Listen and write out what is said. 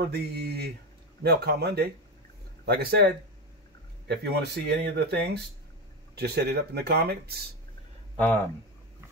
The Mail Call Monday. Like I said, if you want to see any of the things, just hit it up in the comments.